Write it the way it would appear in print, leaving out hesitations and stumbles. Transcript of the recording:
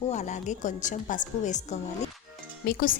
అలాగే కొంచెం పసుపు వేసుకోవాలి. మీకు.